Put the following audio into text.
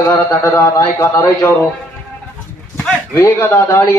ತಂಡದ ನಾಯಕ ನರೇಶ್ ಅವರು ವೇಗದ ದಾಳಿ.